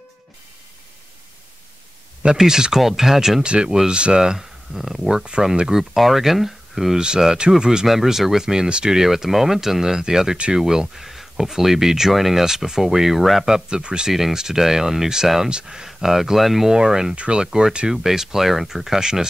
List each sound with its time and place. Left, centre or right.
2.3 s speech: centre
3.4 s speech: right
4.2 s speech: centre
5.1 s speech: right
5.7 s speech: centre
7.2 s speech: centre
7.8 s speech: centre
13.7 s speech: centre
14.1 s speech: centre
15.9 s speech: centre
16.7 s speech: centre
17.1 s speech: right